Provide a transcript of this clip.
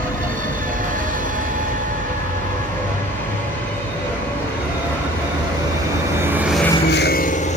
(no speech)